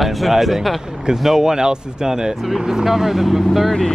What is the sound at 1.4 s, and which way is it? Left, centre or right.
Speech, right.